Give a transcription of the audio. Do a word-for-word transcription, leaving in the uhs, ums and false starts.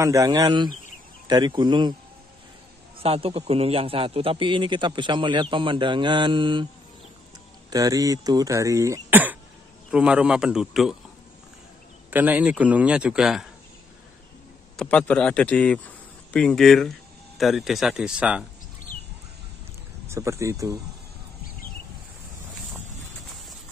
Pemandangan dari gunung satu ke gunung yang satu, tapi ini kita bisa melihat pemandangan dari itu, dari rumah-rumah penduduk. Karena ini gunungnya juga tepat berada di pinggir dari desa-desa. Seperti itu.